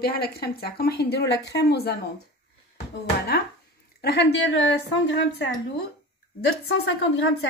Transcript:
بها la crème تاعكم. راح نديروا la crème aux amandes. Voilà، راح ندير 100 غرام تاع اللوز، درت 150 غرام تاع.